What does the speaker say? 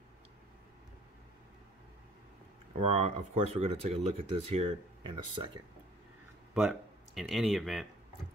Well, of course, we're going to take a look at this here in a second. But in any event,